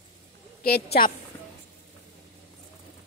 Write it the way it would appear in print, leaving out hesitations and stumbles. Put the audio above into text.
Kecap.